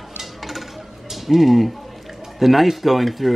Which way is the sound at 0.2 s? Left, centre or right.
Centre.